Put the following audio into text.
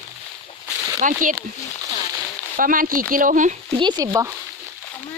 บางจิต ประมาณกี่กิโลฮะ20บ่